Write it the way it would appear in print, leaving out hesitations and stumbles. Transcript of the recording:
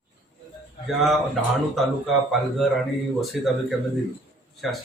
ज्या डहाणू तालुका, पालघर आणि वसई तालुक्यामधील शासकीय.